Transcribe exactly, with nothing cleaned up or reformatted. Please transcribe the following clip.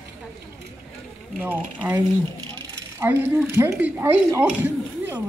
Genau, ein, also du könntest eigentlich auch schon früher.